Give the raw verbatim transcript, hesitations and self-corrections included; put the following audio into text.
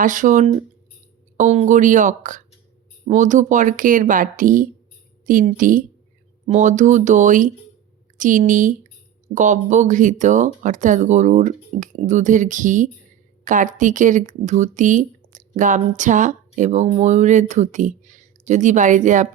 আসন অঙ্গুরীয়ক, মধুপর্কের বাটি তিনটি, মধু, দই, চিনি, গব্যঘৃত অর্থাৎ গরুর দুধের ঘি, কার্তিকের ধুতি, গামছা এবং ময়ূরের ধুতি। যদি বাড়িতে।